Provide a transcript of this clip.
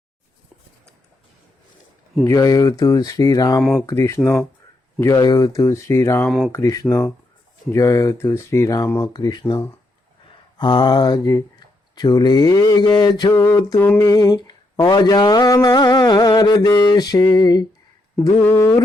জয়তু শ্রীরামকৃষ্ণ, জয়তু শ্রীরামকৃষ্ণ, জয়তু শ্রীরামকৃষ্ণ। আজ চলে গেছো তুমি অজানার দেশে, দূর।